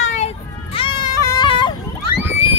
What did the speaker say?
Ah!